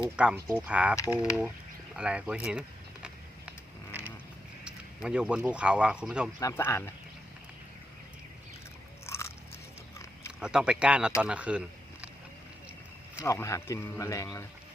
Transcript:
ปูก่ำปูผาปูอะไรปูหิน มันอยู่บนภูเขาอ่ะคุณผู้ชม น้ำสะอาดนะ เราต้องไปก้านเอาตอนกลางคืน ออกมาหากินแมลงนะ